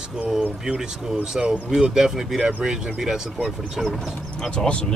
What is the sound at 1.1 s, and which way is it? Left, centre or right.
Speech, right.